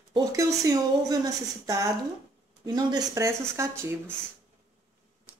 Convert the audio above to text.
Porque o Senhor ouve o necessitado e não despreza os cativos.